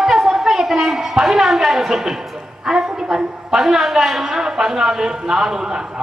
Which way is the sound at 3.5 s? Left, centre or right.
Centre.